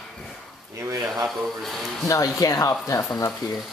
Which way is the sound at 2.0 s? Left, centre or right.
Left.